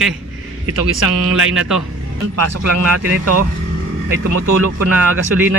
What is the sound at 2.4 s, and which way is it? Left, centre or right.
Speech, right.